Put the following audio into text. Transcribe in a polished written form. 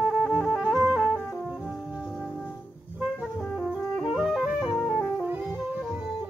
(no speech)